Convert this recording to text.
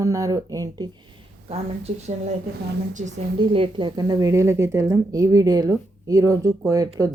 ఉన్నారు ఏంటి? కామెంట్ సెక్షన్లో అయితే కామెంట్ చేసేయండి. లేట్ లేకుండా వీడియోలోకి అయితే వెళ్దాం. ఈ వీడియోలో ఈరోజు కువైట్లో.